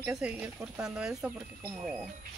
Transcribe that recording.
Hay que seguir cortando esto porque como